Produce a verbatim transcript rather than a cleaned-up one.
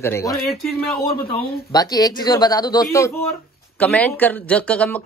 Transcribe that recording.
करेगा। और एक चीज मैं और बताऊं, बाकी एक चीज और बता दूं दोस्तों, कमेंट कर।